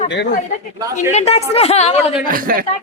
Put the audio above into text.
Income tax.